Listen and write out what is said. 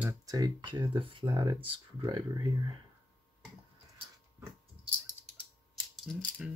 Gonna take the flathead screwdriver here.